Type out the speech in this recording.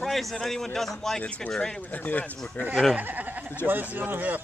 Prize that anyone doesn't like, you can trade it with your friends. Why you don't have?